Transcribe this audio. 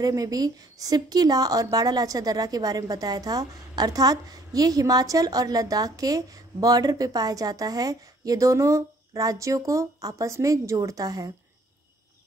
में भी सिपकी ला और बारालाचा दर्रा के बारे में बताया था, अर्थात ये हिमाचल और लद्दाख के बॉर्डर पे पाया जाता है। ये दोनों राज्यों को आपस में जोड़ता है।